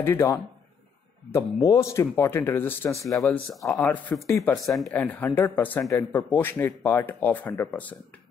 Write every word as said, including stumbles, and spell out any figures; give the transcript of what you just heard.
Added on, the most important resistance levels are fifty percent and hundred percent and proportionate part of hundred percent.